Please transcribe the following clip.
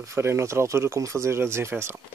Farei noutra altura como fazer a desinfecção.